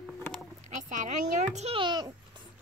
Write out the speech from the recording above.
I sat on your tent.